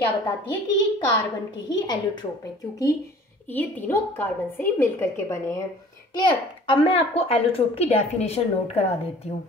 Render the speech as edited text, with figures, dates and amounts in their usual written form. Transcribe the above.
क्या बताती है कि ये कार्बन के ही एलोट्रोप है, क्योंकि ये तीनों कार्बन से ही मिलकर के बने हैं। क्लियर। अब मैं आपको एलोट्रोप की डेफिनेशन नोट करा देती हूँ।